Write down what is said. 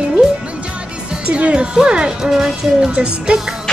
To do the flag, I actually just stick.